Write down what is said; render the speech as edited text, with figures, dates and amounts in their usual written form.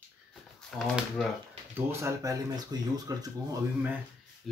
और 2 साल पहले मैं इसको यूज़ कर चुका हूँ। अभी मैं।